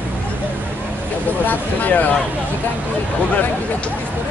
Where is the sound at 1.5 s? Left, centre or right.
Left.